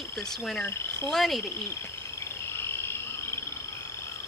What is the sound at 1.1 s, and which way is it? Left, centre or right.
Speech, centre.